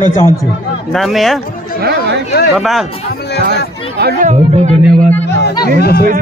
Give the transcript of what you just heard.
चाहन्छु। दामी है, बबाल। बहुत बहुत धन्यवाद।